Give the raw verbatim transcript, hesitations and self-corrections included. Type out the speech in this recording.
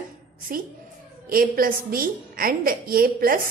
See, A plus B and A plus.